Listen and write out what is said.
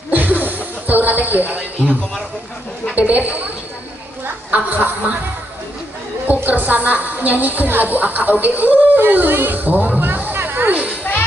Saurna teh kieu. Bebeb, Aka mah ku kersana nyanyikeun lagu Aka oge. Oh.